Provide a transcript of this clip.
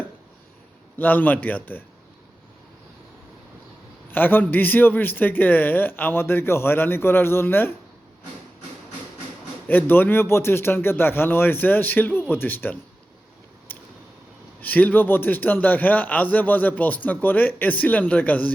লালমাটিয়াতে। এখন DC office থেকে আমাদেরকে হয়রানি করার জন্যে এই ধর্মীয় প্রতিষ্ঠানকে দেখানো হয়েছে শিল্প প্রতিষ্ঠান। শিল্প প্রতিষ্ঠান দেখায় আজে বাজে প্রশ্ন করে এসিল্যান্ডের কাছে।